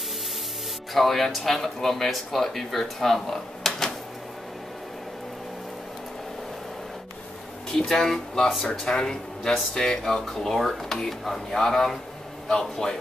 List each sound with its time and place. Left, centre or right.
0.9 s speech: centre
7.9 s speech: centre
8.6 s speech: centre